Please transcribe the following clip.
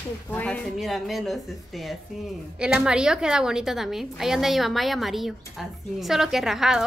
Sí, pues. Ajá, se mira menos, así. El amarillo queda bonito también. Ahí anda mi mamá y amarillo. Así. Solo que rajado.